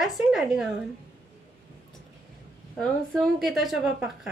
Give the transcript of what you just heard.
Sing dadi ngangon. Langsung kita coba pakai.